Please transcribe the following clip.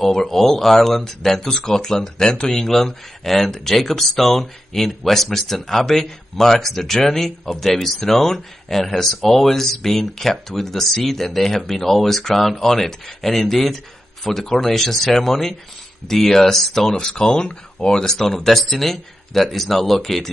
Over all Ireland, then to Scotland, then to England, and Jacob's Stone in Westminster Abbey marks the journey of David's throne and has always been kept with the seat, and they have been always crowned on it. And indeed, for the coronation ceremony, the Stone of Scone, or the Stone of Destiny, that is now located